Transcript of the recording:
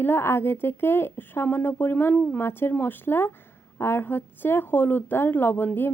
আগে থেকে সামান্য পরিমাণ মাছের মশলা আর হচ্ছে হলুদ আর লবণ দিয়ে।